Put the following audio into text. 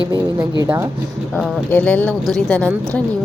ಕರಿಬೇವಿನ ಗಿಡ ಎಲೆಲ್ಲ ಉದುರಿದ ನಂತರ ನೀವು.